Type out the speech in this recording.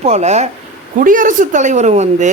போல குடியரசுத் தலைவரும் வந்து